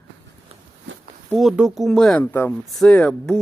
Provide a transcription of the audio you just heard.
По документам це